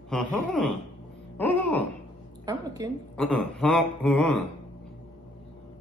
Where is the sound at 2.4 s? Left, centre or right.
Centre.